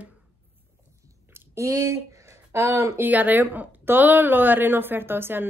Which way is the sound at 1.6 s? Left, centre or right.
Right.